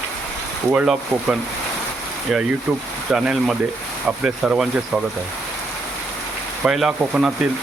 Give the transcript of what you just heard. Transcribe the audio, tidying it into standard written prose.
World of Konkan या YouTube चॅनेलमध्ये आपले सर्वांचे स्वागत आहे. पहिला कोकणातील.